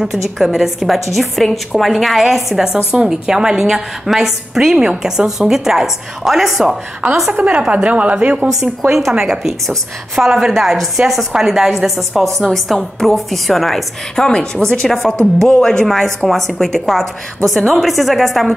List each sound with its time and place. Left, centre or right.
0.0 s a woman's voice: centre
7.0 s a woman's voice: right
7.3 s a woman's voice: right
9.2 s a woman's voice: centre
14.1 s a woman's voice: centre